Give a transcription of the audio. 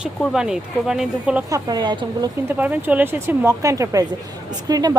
কোরবানি ঈদ উপলক্ষে আপনারা এই আইটেমগুলো কিনতে পারবেন। চলে এসেছি মক্কা এন্টারপ্রাইজে। স্ক্রিনে।